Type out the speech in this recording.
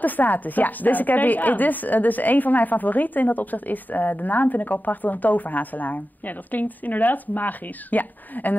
Bestaat dus, ja. Dus ik heb hier, dus een van mijn favorieten in dat opzicht is, de naam vind ik al prachtig, een toverhazelaar. Ja, dat klinkt inderdaad magisch. Ja, en